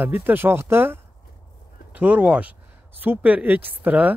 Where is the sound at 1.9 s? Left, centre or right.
Centre.